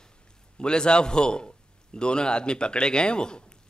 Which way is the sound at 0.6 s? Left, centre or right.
Left.